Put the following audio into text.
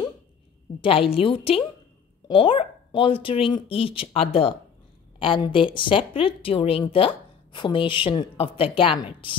diluting or altering each other, and they separate during the formation of the gametes.